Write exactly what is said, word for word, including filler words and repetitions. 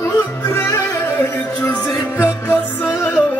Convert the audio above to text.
Nu treci o zi pe acasă.